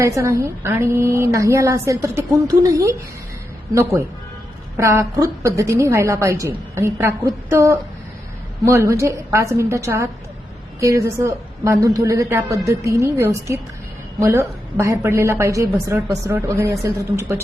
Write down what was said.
करायचं नाही आणि नाही आला असेल तर ते कुंथूनही नकोय. प्राकृत पद्धतीने व्हायला पाहिजे. आणि प्राकृत मल म्हणजे 5 मिनिटाच्या आत केळ जसं बांधून ठेवलेलं त्या पद्धतीने व्यवस्थित मल बाहेर पडलेला पाहिजे. भसरट पसरट वगैरे असेल तर तुमची पचन.